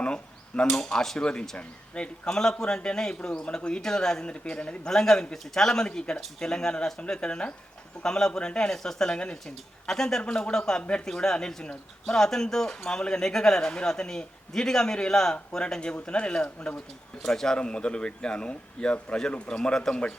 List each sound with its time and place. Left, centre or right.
0.0 s speech: centre